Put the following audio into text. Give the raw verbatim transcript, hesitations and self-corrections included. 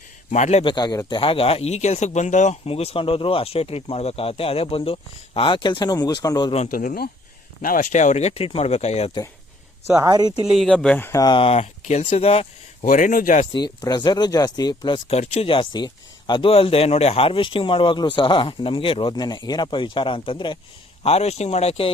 ಮಾಡಲೇಬೇಕಾಗಿರುತ್ತೆ. ಆಗ ಈ ಕೆಲಸಕ್ಕೆ ಬಂದು ಮುಗಿಸ್ಕೊಂಡು ಹೋದ್ರು ಅಷ್ಟೇ ಟ್ರೀಟ್ ಮಾಡಬೇಕಾಗತ್ತೆ. ಅದೇ ಬಂದು ಆ ಕೆಲಸನೂ ಮುಗಿಸ್ಕೊಂಡು ಹೋದ್ರು ಅಂತಂದ್ರೂ ನಾವು ಅಷ್ಟೇ ಅವರಿಗೆ ಟ್ರೀಟ್ ಮಾಡಬೇಕಾಗಿರುತ್ತೆ. ಸೊ ಆ ರೀತಿಲಿ ಈಗ ಬೆ ಕೆಲಸದ ಹೊರೆನೂ ಜಾಸ್ತಿ, ಪ್ರೆಷರು ಜಾಸ್ತಿ, ಪ್ಲಸ್ ಖರ್ಚು ಜಾಸ್ತಿ. ಅದು ಅಲ್ಲದೆ ನೋಡಿ, ಹಾರ್ವೆಸ್ಟಿಂಗ್ ಮಾಡುವಾಗಲೂ ಸಹ ನಮಗೆ ರೋದನೆ. ಏನಪ್ಪ ವಿಚಾರ ಅಂತಂದರೆ, ಹಾರ್ವೆಸ್ಟಿಂಗ್ ಮಾಡೋಕ್ಕೆ.